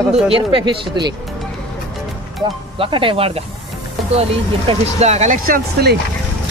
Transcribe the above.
ಒಂದು ಇರ್ಪೆ ಫಿಶ್ ತುಲಿ ಲಕಟೆ ಮಾಡ್ಗ ಅಲ್ಲಿ ಇರ್ಪೆ fish the collections ತುಲಿ.